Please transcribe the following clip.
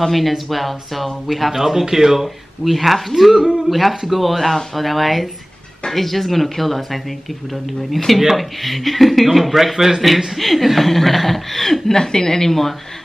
Coming as well, so we have double kill. We have to go all out, otherwise it's just gonna kill us, I think, if we don't do anything. Yep. No more breakfast this. Nothing anymore.